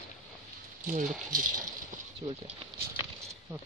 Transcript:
이렇게 찍을 때. 이렇게.